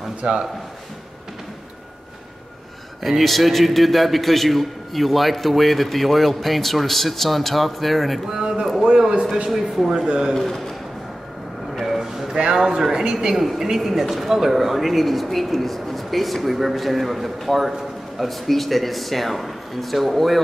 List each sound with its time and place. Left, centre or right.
0.2 s speech: right
3.0 s a man's voice: centre
8.3 s speech: centre
10.0 s speech: centre
10.3 s a man's voice: centre
11.8 s a sound: centre
12.5 s a man's voice: centre